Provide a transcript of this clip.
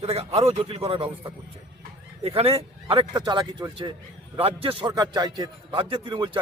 সেটাকে আরও জটিল করার ব্যবস্থা করছে। এখানে আরেকটা চালাকি চলছে, রাজ্যের সরকার চাইছে, রাজ্যের তৃণমূল।